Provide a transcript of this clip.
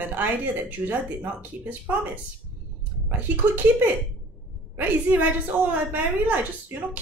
An idea that Judah did not keep his promise. Right? He could keep it. Right? Easy, right? Just, oh, I marry, like, just,